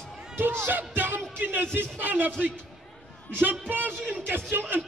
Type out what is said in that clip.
Toutes sortes d'armes qui n'existent pas en Afrique. Je pose une question.